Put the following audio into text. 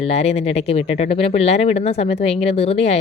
പിള്ളേരെ ഇതിന്റെ ഇടയ്ക്ക് വിട്ടിട്ടുണ്ട്. പിന്നെ പിള്ളേരെ വിടുന്ന സമയത്ത് ഭയങ്കര ധൃതിയായി.